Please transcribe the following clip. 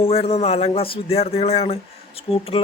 പോവുകയായിരുന്ന നാലാം ക്ലാസ് വിദ്യാർത്ഥികളെയാണ് സ്കൂട്ടറിൽ.